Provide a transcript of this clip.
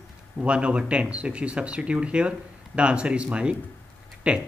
1 over 10. So if you substitute here, the answer is my 10.